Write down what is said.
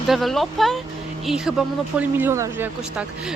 Developer i chyba Monopoly Milionerzy, jakoś tak.